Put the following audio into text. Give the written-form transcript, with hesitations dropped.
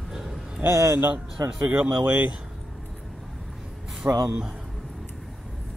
And I'm trying to figure out my way from